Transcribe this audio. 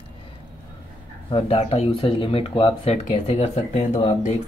और data usage limit को आप सेट कैसे कर सकते हैं, तो आप देख।